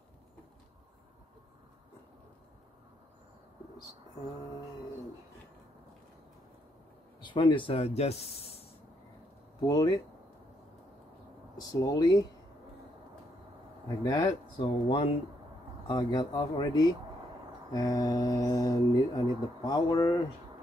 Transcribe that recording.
This one is just pull it slowly like that. So one got off already, and I need the power.